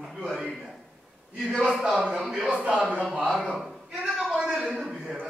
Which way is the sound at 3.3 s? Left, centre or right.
Centre.